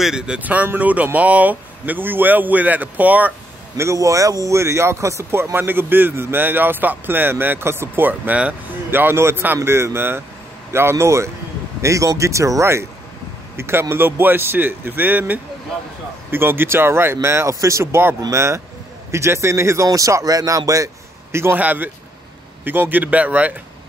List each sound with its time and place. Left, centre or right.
0.0 s speech: centre
3.7 s speech: right; by 8.5 s centre
8.9 s speech: right
21.5 s speech: right